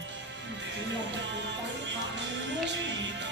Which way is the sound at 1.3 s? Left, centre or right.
Right.